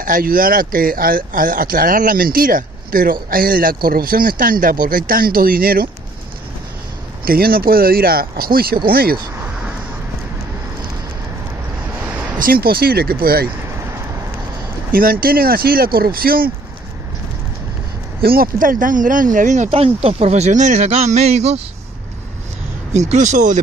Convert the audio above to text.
Ayudar a aclarar la mentira. Pero la corrupción es tanta porque hay tanto dinero que yo no puedo ir a juicio con ellos. Es imposible que pueda ir. Y mantienen así la corrupción en un hospital tan grande, habiendo tantos profesionales acá, médicos, incluso de